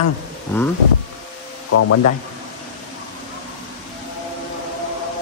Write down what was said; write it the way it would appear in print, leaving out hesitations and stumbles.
Còn bên đây.